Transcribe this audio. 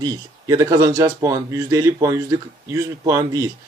Değil. Ya da kazanacağız puan %50 puan, %100 puan değil.